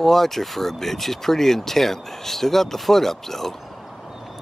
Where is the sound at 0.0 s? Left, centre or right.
Centre.